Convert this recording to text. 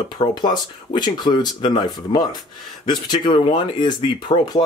The ProPlus, which includes the knife of the month. This particular one is the ProPlus.